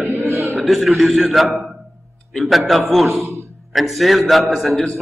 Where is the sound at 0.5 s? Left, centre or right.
Centre.